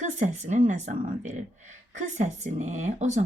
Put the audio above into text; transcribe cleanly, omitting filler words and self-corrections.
K səsini nə zaman verir? K səsini o zaman